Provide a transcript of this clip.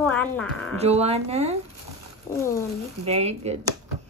Joanna. Joanna? Lim. Very good.